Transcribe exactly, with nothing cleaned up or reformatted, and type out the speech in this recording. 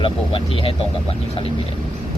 ระบุวันที่ให้ตรงกับวันที่ calibrate.